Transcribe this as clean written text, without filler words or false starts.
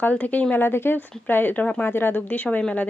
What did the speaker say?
সকাল থেকেই মেলা দেখে প্রায় মাঝরাত অবধি সবাই মেলা।